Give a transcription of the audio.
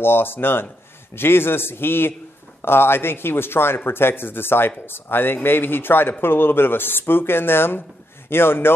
Lost none. Jesus, I think he was trying to protect his disciples. I think maybe he tried to put a little bit of a spook in them. You know,